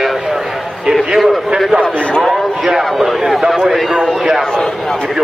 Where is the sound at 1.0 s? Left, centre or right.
Centre.